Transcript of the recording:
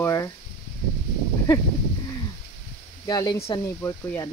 Galing sa neighbor ko yan.